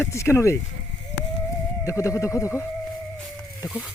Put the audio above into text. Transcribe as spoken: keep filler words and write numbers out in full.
যাচ্ছিস কেন রে? দেখো দেখো দেখো দেখো দেখো।